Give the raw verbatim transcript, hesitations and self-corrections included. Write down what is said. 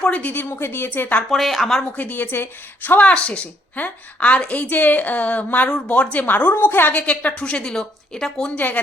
তারপরে দিদির মুখে দিয়েছে, তারপরে আমার মুখে দিয়েছে, সবার শেষে। হ্যাঁ, আর এই যে মারুর বর যে মারুর মুখে আগে কেকটা ঠুসে দিল, এটা কোন জায়গা?